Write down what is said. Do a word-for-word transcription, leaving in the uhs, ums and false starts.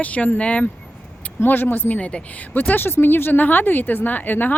Що не можемо змінити. Бо це щось мені вже нагадуєте, зна- нагадує.